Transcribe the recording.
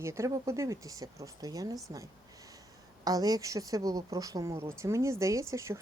Треба подивитися просто, я не знаю. Але якщо це було в прошлому році, мені здається, що